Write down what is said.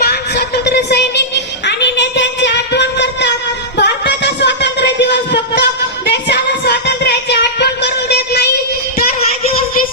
महान स्वातंत्र्य सैनिक आणि नेत्यांची आठवण करतात. भारताचा स्वातंत्र्य दिवस फक्त देशाला स्वातंत्र्याची आठवण करून देत नाही, तर हा दिवस.